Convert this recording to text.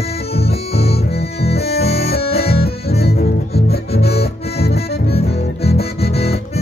(no speech)